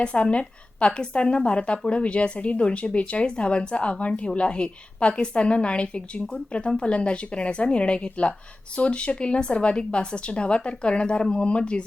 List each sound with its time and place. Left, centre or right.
0.0 s speech: left